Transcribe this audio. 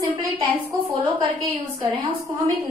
simply tense को follow करके use कर रहे हैं उसको हम एक